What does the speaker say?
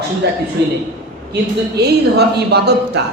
অসুবিধা কিছুই নেই। কিন্তু এই ইবাদতটা।